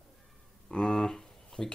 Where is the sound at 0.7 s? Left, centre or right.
Centre.